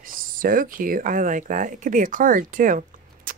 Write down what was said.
So cute. I like that. It could be a card too.